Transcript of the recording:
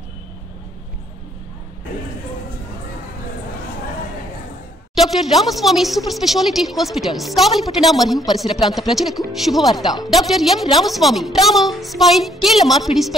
Doctor Ramaswamy super speciality hospitals కావలిపట్టణ మరియు పరిసర ప్రాంత ప్రజలకు శుభవార్త. Doctor M Ramaswamy trauma, spine, కీళ్ల మార్పిడి.